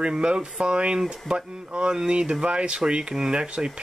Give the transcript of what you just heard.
Remote find button on the device where you can actually